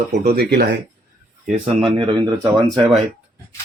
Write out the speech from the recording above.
Photo देखील आहे. हे सन्माननीय रवींद्र चव्हाण साहेब आहेत.